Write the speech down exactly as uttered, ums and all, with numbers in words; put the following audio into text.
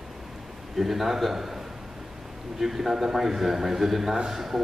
Ele nada, não digo que nada mais é, mas ele nasce como